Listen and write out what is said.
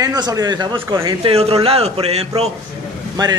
Nos solidarizamos con gente de otros lados, por ejemplo, María.